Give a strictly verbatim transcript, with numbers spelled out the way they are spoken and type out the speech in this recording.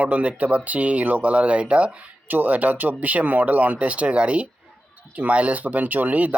Mutton দেখতে পাচ্ছি, yellow colour গাড়িটা। এটা চব্বিশে মডেল, অন টেস্টের গাড়ি, মাইলেজ পাবেন চল্লিশ।